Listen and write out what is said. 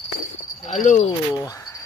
Halo.